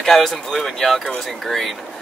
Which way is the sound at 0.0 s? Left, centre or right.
Centre.